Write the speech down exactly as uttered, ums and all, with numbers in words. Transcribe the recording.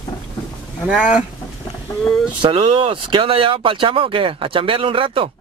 Nada. Saludos. ¿Qué onda? ¿Ya va para el chamba o qué? ¿A chambearle un rato?